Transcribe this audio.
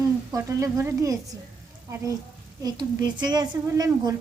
পটলে ভরে দিয়েছি, আর এইটুকু বেঁচে গেছে বলে আমি গোল।